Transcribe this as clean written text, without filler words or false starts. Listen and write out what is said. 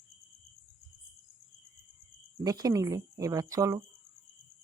দেখে নিলে। এবার চলো।